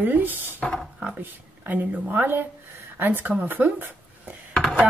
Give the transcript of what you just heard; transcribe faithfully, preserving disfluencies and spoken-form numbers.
Milch habe ich eine normale eins Komma fünf.